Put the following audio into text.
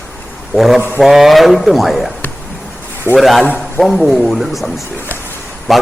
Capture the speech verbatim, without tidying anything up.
ഉറപ്പായിട്ടുമായ, ഒരല്പം പോലും സംശയമില്ല.